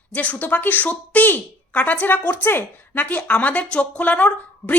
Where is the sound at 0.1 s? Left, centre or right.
Left.